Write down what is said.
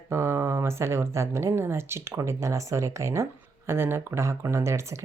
ಮಸಾಲೆ ಹುರಿದಾದ್ಮೇಲೆ ನಾನು ಹಚ್ಚಿಟ್ಕೊಂಡಿದ್ನಲ್ಲ ಸೋರೆಕಾಯಿನ, ಅದನ್ನು ಕೂಡ ಹಾಕ್ಕೊಂಡು ಒಂದು 2 ಸೆಕೆಂಡ್.